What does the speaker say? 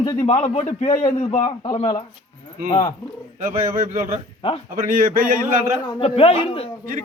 சக்தி மாலை போட்டு பேய் இருந்ததுப்பா தலை மேல. எப்படி சொல்ற? அப்புறம் நீ பேயா இல்லன்ற? இல்ல, பேய் இருந்து.